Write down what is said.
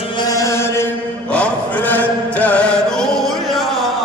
Gafletten uyan.